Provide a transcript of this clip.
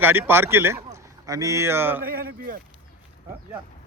गाडी पार्क केले आणि.